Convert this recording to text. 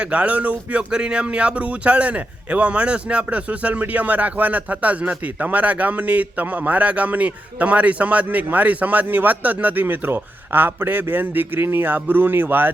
ગાળોનો ઉપયોગ કરીને એમની આબરૂ ઉછાળે ને એવા માણસને આપણે સોશિયલ મીડિયામાં રાખવાના થતા જ નથી. તમારા ગામની, મારા ગામની, તમારી સમાજની, મારી સમાજની વાત જ નથી મિત્રો. આપણે બેન દીકરીની આબરૂની વાત.